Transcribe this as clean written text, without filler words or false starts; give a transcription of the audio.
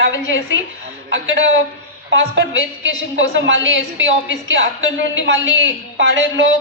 travel చేసి అక్కడ passport verification కోసం మళ్ళీ ఎస్పీ ఆఫీస్కి, అక్కడ నుండి మళ్ళీ పాడేరులో